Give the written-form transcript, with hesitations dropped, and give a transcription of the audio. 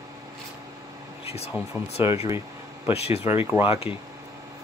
She's home from surgery, but she's very groggy.